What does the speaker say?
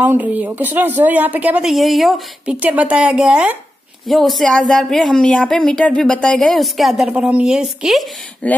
Boundary. Okay students, जो यहाँ पे क्या बताया, ये जो पिक्चर बताया गया है जो उसके आधार पे हम यहाँ पे मीटर भी बताए गए, उसके आधार पर हम ये इसकी।